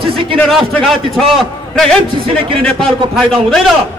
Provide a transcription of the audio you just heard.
MCC किन राष्ट्रघाती छ र एमसीसीले किन नेपालको फाइदा हुँदैन?